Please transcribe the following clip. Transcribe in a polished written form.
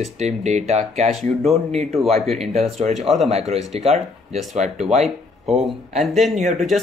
System, data, cache. You don't need to wipe your internal storage or the micro SD card. Just swipe to wipe, home, and then you have to just